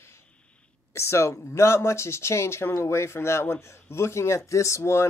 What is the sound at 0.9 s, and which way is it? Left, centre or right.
Speech, left.